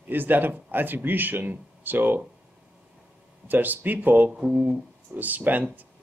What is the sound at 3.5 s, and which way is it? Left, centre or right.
Speech, right.